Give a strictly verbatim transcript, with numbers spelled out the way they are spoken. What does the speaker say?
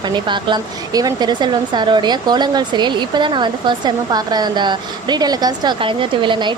பண்ணி பார்க்கலாம். ஈவன் திருசெல்வம் சாரோடைய கோலங்கள் சீரியல் இப்போ தான் நான் வந்து ஃபர்ஸ்ட் டைமாக பார்க்குறேன். அந்த ரீடெலிகாஸ்ட் கலைஞர் டிவியில் நைட்.